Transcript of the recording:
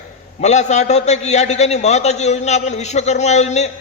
मला असं आठवतं की या ठिकाणी महत्वाची योजना आपण विश्वकर्मा योजने.